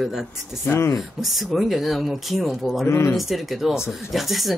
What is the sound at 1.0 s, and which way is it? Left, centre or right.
Speech, centre.